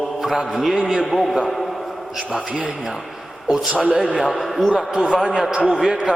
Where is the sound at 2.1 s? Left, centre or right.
Centre.